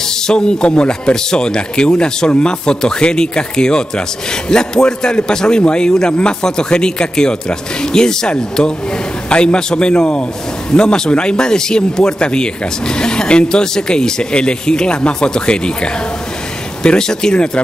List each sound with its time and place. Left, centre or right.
0.0 s speech: centre